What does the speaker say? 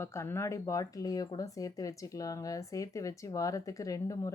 கண்ணாடி பாட்டிலையோ கூட சேர்த்து வச்சுக்கலாங்க. சேர்த்து வச்சு வாரத்துக்கு 2 முறை.